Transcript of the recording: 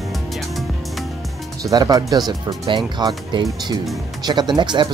Yeah. So that about does it for Bangkok Day 2. Check out the next episode.